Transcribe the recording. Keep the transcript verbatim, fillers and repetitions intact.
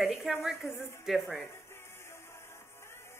Steadicam work because it's different.